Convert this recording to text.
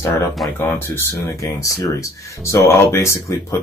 Start up my Gone Too Soon Again series. So I'll basically put